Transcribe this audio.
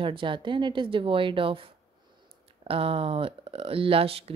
झड़ जाते हैं and it is devoid of lush.